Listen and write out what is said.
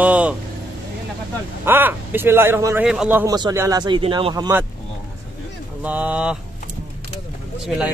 Bismillahirrahmanirrahim. Allahumma sholli ala sayyidina Muhammad. Allah. Bismillah.